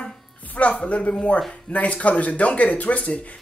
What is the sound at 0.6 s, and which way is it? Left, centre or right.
Speech, left.